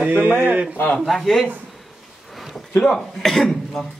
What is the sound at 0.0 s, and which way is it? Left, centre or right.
Speech, right.